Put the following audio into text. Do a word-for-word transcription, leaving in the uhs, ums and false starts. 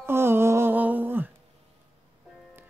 Oh.